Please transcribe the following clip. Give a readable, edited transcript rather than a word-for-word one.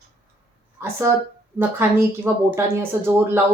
असं नखानी किंवा बोटानी असं जोर लावून.